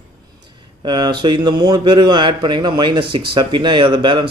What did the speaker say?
So இந்த மூணு பேருக்கும் ஆட் பண்ணிங்கன்னா -6 அப்படின்னா அதை பேலன்ஸ்.